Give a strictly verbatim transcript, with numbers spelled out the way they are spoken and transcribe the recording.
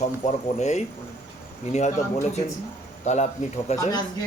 সম্পর্ক নেই। ইনি হয়তো আমি বলেছেন, ঠকেছি। তাহলে আপনি ঠকেছেন। আমি আজকে।